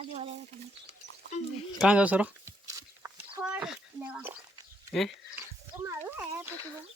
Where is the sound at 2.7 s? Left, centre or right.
Centre.